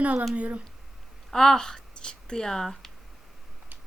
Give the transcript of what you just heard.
Alamıyorum. Ah, çıktı ya.